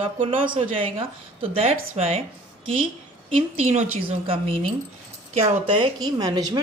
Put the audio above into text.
आपको लॉस हो जाएगा। तो that's why कि इन तीनों चीज़ों का मीनिंग क्या होता है कि मैनेजमेंट।